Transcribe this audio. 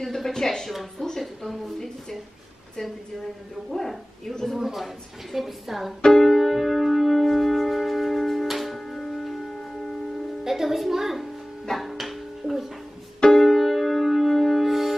Надо почаще вам слушать, а то мы, вот видите, акценты делаем на другое и уже забывается. Написала. Это восьмое? Да. Ой.